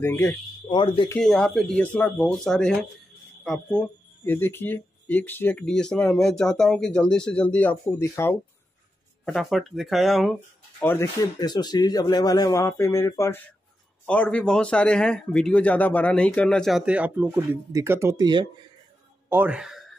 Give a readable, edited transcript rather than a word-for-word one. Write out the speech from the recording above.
देंगे। और देखिए यहाँ पे DSLR बहुत सारे हैं आपको, ये देखिए एक से एक DSLR। मैं चाहता हूँ कि जल्दी से जल्दी आपको दिखाऊँ, फटाफट दिखाया हूँ। और देखिए SO series available है वहाँ पे मेरे पास, और भी बहुत सारे हैं। वीडियो ज़्यादा बड़ा नहीं करना चाहते, आप लोग को दिक्कत होती है। और।